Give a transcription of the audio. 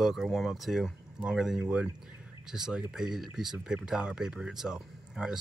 Or warm up to longer than you would just like a piece of paper towel or paper itself. All right.